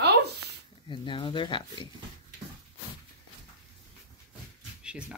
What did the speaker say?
And now they're happy. She's not.